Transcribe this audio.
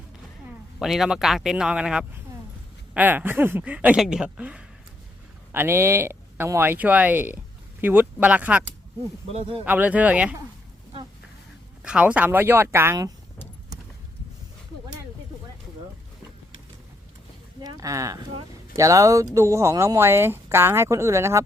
วันนี้เรามากางเต็นท์นอนกันนะครับ เออ เอออย่างเดียว อันนี้น้องหมอยช่วยพี่วุฒิบารักคัก เอาเลยเธออย่างเงี้ย เขา300ยอดกลาง ถูกวะเนี่ยหรือติดถูกวะเนี่ย เดี๋ยวเราดูของน้องมอยกลางให้คนอื่นเลยนะครับ